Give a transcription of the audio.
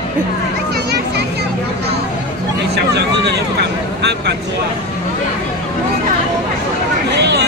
我想要小小只的。你小小只的又不敢，他不敢抓。